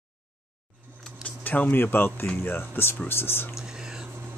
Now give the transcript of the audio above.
Tell me about the spruces.